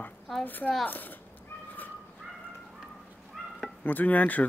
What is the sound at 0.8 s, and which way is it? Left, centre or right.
Speech, left.